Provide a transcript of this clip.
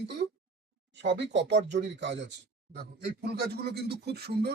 কিন্তু সবই কপার জরির কাজ আছে। দেখো এই ফুল গাছগুলো কিন্তু খুব সুন্দর।